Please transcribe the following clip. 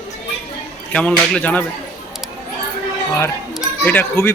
কেমন লাগলো জানাবেন। আর এটা খুবই।